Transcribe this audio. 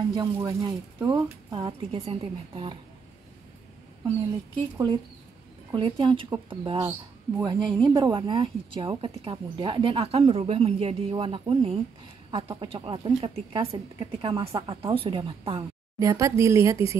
Panjang buahnya itu 3 cm. Memiliki kulit yang cukup tebal. Buahnya ini berwarna hijau ketika muda dan akan berubah menjadi warna kuning atau kecoklatan ketika masak atau sudah matang. Dapat dilihat di sini.